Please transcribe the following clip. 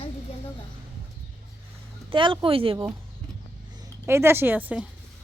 তেল কই যাব? এই দেশে আছে।